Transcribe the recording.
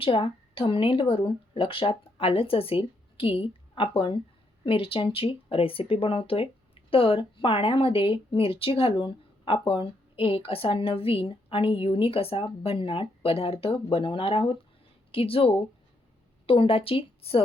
च्या थंबनेलवरून लक्षात आलंच असेल की आपण मिरच्यांची रेसिपी बनवतोय. तर पाण्यामध्ये मिरची घालून आपण एक असा नवीन आणि युनिक असा भन्नाट पदार्थ बनवणार आहोत की जो तोंडाची चव.